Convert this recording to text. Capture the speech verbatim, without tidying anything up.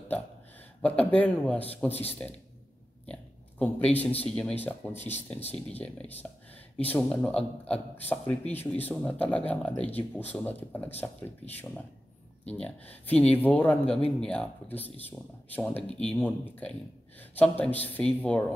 But Abel was consistent. Yeah. Complacency di maysa, consistency di maysa. Isong ano ag, ag sakripisyo iso na talagang aday di puso na ti panagsakripisyo na. Niya. Finivoran gamin ni Apo Diyos iso na. Iso nga nag-imon ni Cain. Sometimes favor.